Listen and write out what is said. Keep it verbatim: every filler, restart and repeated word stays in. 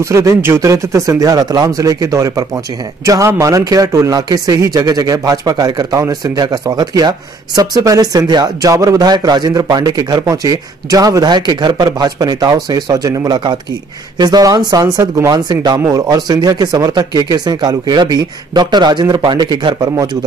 दूसरे दिन ज्योतिरादित्य सिंधिया रतलाम जिले के दौरे पर पहुंचे हैं, जहां माननखेड़ा टोल नाके से ही जगह जगह भाजपा कार्यकर्ताओं ने सिंधिया का स्वागत किया। सबसे पहले सिंधिया जावर विधायक राजेंद्र पांडे के घर पहुंचे, जहां विधायक के घर पर भाजपा नेताओं से सौजन्य मुलाकात की। इस दौरान सांसद गुमान सिंह डामोर और सिंधिया के समर्थक के के सिंह कालूखेड़ा भी डॉक्टर राजेंद्र पांडे के घर पर मौजूद।